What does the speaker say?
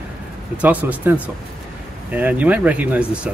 It's also a stencil. And you might recognize the